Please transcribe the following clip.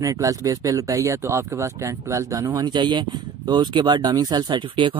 ने 12th base पे लगाई है तो आपके पास 10th 12th दोनों होनी चाहिए। तो उसके बाद डोमिसाइल सर्टिफिकेट।